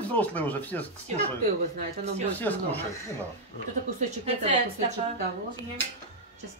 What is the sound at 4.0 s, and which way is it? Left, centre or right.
Speech, right.